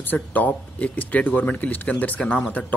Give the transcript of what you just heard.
सबसे टॉप एक state government की लिस्ट के अंदर इसका नाम आता है।